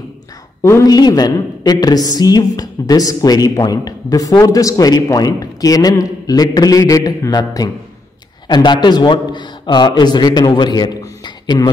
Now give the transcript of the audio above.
Only when it received this query point. Before this query point, KNN literally did nothing. And that is what is written over here. In